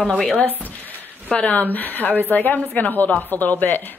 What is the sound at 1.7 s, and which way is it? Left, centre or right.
A woman's voice, left.